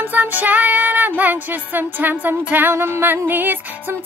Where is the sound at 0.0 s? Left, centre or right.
Right.